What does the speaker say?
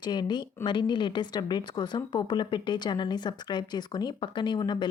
చేయండి. మరిన్ని latest updates కోసం పోపుల పెట్టే ఛానల్ని సబ్స్క్రైబ్ చేసుకుని పక్కనే ఉన్న బెల్.